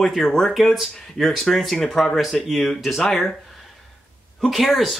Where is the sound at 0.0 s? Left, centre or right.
Centre.